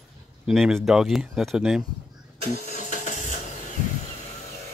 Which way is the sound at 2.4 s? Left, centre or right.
Right.